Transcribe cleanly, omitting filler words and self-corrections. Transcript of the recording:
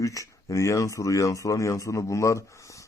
Üç, yani yensuru, yensuran, yensurunu bunlar.